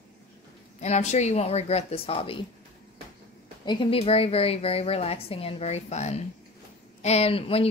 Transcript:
And I'm sure you won't regret this hobby. It can be very, very, very relaxing and very fun. And when you